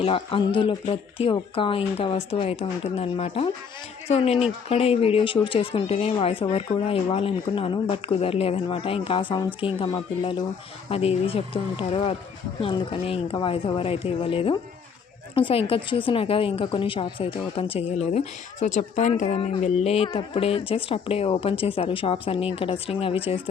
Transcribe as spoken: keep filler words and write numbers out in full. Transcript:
ఇలా అందులో ప్రతి ఒక్క ఇంకా వస్తువు అయితే ఉంటుందన్నమాట. సో నేను ఇక్కడే వీడియో షూట్ చేసుకుంటూనే వాయిస్ ఓవర్ కూడా ఇవ్వాలనుకున్నాను, బట్ కుదరలేదనమాట. ఇంకా ఆ సౌండ్స్కి ఇంకా మా పిల్లలు అది ఇది చెప్తూ ఉంటారు, అందుకని ఇంకా వాయిస్ ఓవర్ అయితే ఇవ్వలేదు. సో ఇంకా చూసినా కదా, ఇంకా కొన్ని షాప్స్ అయితే ఓపెన్ చేయలేదు. సో చెప్పాను కదా, మేము వెళ్ళేటప్పుడే జస్ట్ అప్పుడే ఓపెన్ చేశారు షాప్స్ అన్నీ, ఇంకా డస్టింగ్ అవి చేస్తూ.